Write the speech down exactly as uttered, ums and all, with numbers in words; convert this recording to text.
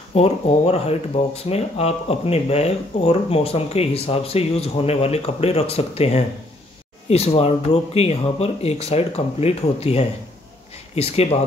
और over height box में आप अपने बैग और मौसम के हिसाब से यूज़ होने वाले कपड़े रख सकते हैं। इस वार्डरोब की यहाँ पर एक साइड कंप्लीट होती है। इसके बाद।